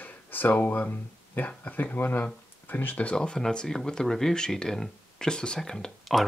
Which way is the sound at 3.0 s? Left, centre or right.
Left.